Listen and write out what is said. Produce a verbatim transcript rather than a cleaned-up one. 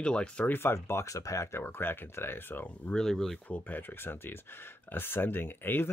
To like thirty-five bucks a pack that we're cracking today. So really, really cool. Patrick sent these. Ascending Aven.